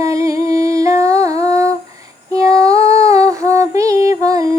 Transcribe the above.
আল্লাহ ইয়া হাবিবাল্লাহ।